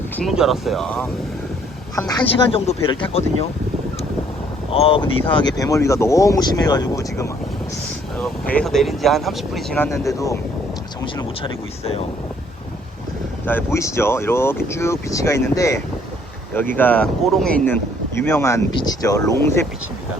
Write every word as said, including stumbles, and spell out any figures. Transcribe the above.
죽는 줄 알았어요. 한 1시간 정도 배를 탔거든요. 어, 근데 이상하게 배멀미가 너무 심해가지고 지금 어, 배에서 내린 지 한 삼십 분이 지났는데도 정신을 못 차리고 있어요. 자, 보이시죠? 이렇게 쭉 beach가 있는데 여기가 꼬롱에 있는 유명한 beach죠. 롱셋 beach입니다.